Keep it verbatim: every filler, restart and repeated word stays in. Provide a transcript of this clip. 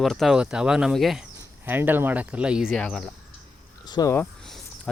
ಬರ್ತಾ ಹೋಗುತ್ತೆ. ಆವಾಗ ನಮಗೆ ಹ್ಯಾಂಡಲ್ ಮಾಡೋಕ್ಕೆಲ್ಲ ಈಸಿ ಆಗೋಲ್ಲ. ಸೊ.